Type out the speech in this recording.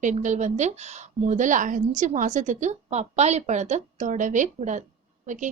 பெண்கள் வந்து முதல் 5 மாதத்துக்கு பப்பாளி பழத்தை தொடவே கூடாது. ஓகே.